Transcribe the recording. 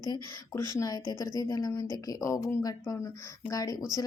कृष्णा येते तर ती त्याला म्हणते की ओ गुंगाट पाहुणं, गाडी उचला.